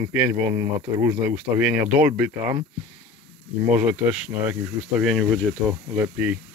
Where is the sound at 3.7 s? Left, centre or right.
Centre.